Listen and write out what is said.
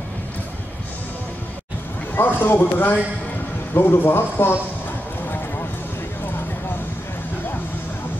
Achter op het terrein loopt een verhard pad.